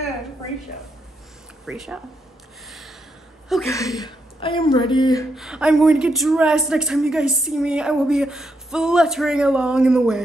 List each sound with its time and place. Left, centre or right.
1.7 s a woman's voice: centre
3.4 s a woman's voice: centre
5.3 s a woman's voice: centre